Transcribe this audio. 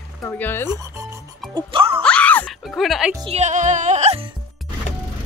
Where are we going? We're going to IKEA!